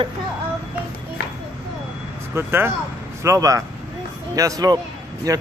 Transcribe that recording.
Scooter? Slope ah? Yeah, slope. Yeah.